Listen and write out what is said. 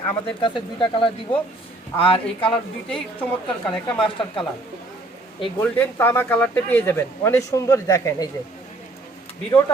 আমাদের কাছে দুইটা কালার দিব, আর এই কালার দুইটাই চমৎকার কালার, একটা মাস্টার কালার, এই গোল্ডেন তামা কালারটা পেয়ে যাবেন, অনেক সুন্দর। দেখেন এই যে ভিডিওটা।